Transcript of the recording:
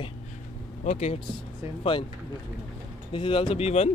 Okay, it's fine. This is also B1.